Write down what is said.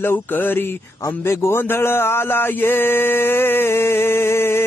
लवकरी, आंबे गोंधळ आला ये.